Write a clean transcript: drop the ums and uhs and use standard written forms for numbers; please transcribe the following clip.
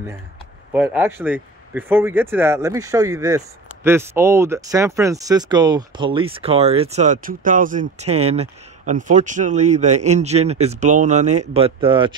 But actually, before we get to that, let me show you this old San Francisco police car. It's a 2010. Unfortunately, the engine is blown on it, but